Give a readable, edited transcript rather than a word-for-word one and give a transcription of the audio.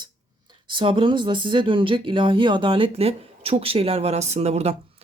Sabrınızla size dönecek ilahi adaletle çok şeyler var aslında burada.